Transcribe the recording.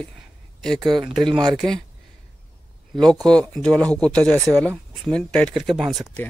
एक ड्रिल मार के लॉक जो वाला हुक होता है जो ऐसे वाला, उसमें टाइट करके बांध सकते हैं।